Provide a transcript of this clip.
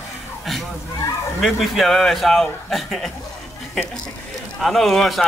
You make me fear well well sha o. I no go run sha.